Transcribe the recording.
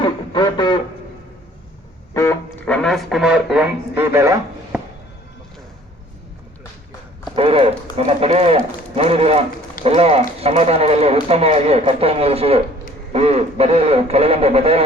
222 Ramesh Kumar M D ದಳ. ಇವರು ನಮ್ಮ ಪಡೆಯ ನೋಡಿರುವ ಎಲ್ಲ ಶ್ರಮದಾನದಲ್ಲಿ ಉತ್ತಮವಾಗಿ ಕರ್ತವ್ಯ ನಿರ್ವಹಿಸಿ ಈ ಬದಿಯಲ್ಲಿ ಕೆಲವೊಂದು.